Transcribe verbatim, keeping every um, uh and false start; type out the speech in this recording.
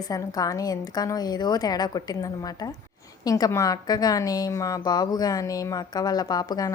కానీ ఎందుకనో ఏదో తేడా కొట్టిందనమాట. ఇంకా మా అక్క కానీ, మా బాబు కానీ, మా అక్క వాళ్ళ పాప కానీ.